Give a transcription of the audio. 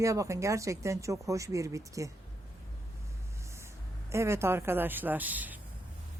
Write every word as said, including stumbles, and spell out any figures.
Bakın, gerçekten çok hoş bir bitki. Evet arkadaşlar.